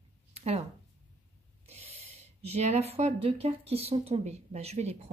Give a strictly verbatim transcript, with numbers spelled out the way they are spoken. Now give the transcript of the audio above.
Alors, j'ai à la fois deux cartes qui sont tombées. Bah, je vais les prendre.